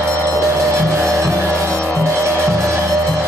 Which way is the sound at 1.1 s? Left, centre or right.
Right.